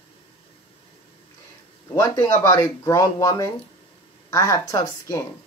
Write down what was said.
One thing about a grown woman, I have tough skin.